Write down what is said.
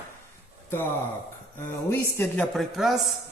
Так, листя для прикрас.